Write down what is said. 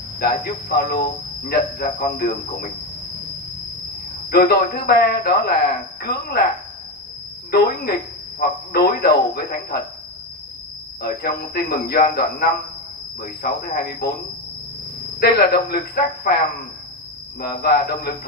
Đã giúp Phaolô nhận ra con đường của mình. Rồi tội thứ ba đó là cưỡng lại, đối nghịch hoặc đối đầu với Thánh Thần. Ở trong Tin mừng Gioan đoạn 5, 16 tới 24. Đây là động lực xác phàm và động lực.